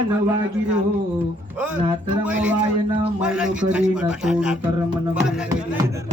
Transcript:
वागिरे हो, ना तर म वायन मैलो करीन तोडू तर मन.